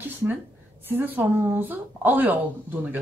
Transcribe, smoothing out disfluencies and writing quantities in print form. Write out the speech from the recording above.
Kişinin sizin sorumluluğunuzu alıyor olduğunu.